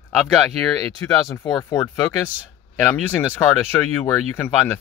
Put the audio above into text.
I've got here a 2004 Ford Focus, and I'm using this car to show you where you can find the